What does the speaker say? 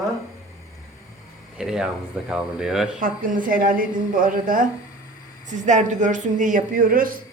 Tereyağımız da kavruluyor. Hakkınızı helal edin bu arada. Sizler de görsün diye yapıyoruz.